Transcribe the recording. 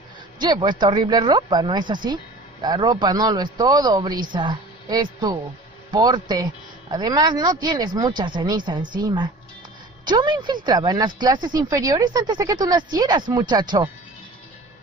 Llevo esta horrible ropa, ¿no es así? La ropa no lo es todo, Brisa. Es tu porte. Además, no tienes mucha ceniza encima. Yo me infiltraba en las clases inferiores antes de que tú nacieras, muchacho.